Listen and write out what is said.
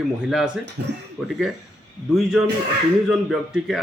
মহিলা আছে। গতিকে দুইজন তিনিজন ব্যক্তিকে।